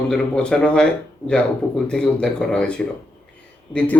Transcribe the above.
বন্দরে পৌঁছানো হয়, যা উপকূল থেকে উদ্ধার করা হয়েছিল। দ্বিতীয়।